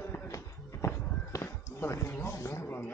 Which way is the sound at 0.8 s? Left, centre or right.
Left.